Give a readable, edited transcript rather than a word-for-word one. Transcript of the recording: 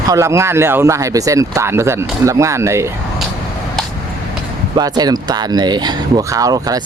เฮารับงานแล้วเพิ่นว่าให้ไปใส่น้ำตาลว่าซั่นรับงานใน ว่าใส่น้ำตาลในบัวขาวกาฬ